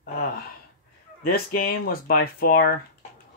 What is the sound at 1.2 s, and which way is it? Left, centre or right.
Speech, left.